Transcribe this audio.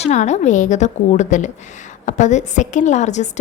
ആണ് വേഗത കൂടുതൽ. അപ്പോൾ അത് സെക്കൻഡ് ലാർജസ്റ്റ്.